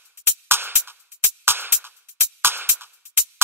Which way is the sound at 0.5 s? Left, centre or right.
Right.